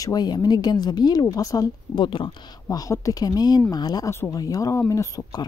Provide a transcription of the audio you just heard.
شوية من الجنزبيل وبصل بودرة، وهحط كمان معلقة صغيرة من السكر.